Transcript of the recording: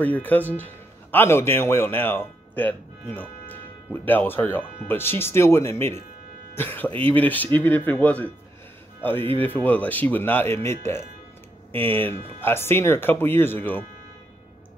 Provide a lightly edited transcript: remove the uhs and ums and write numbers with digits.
For your cousin? I know damn well now that, you know, that was her, y'all. But she still wouldn't admit it. Like, even if it wasn't, I mean, even if it was, like, she would not admit that. And I seen her a couple years ago.